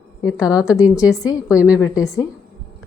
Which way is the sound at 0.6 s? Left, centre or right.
Centre.